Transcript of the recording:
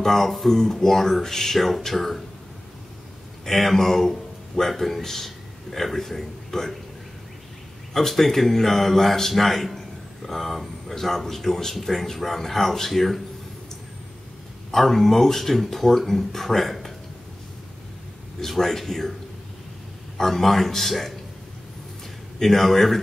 About food, water, shelter, ammo, weapons, everything. But I was thinking last night, as I was doing some things around the house here, our most important prep is right here, our mindset. You know,